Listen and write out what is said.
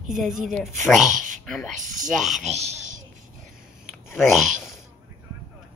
He says either fresh, I'm a savage. Fresh.